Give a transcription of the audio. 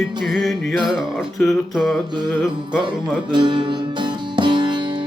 Dünya, artık tadım kalmadı.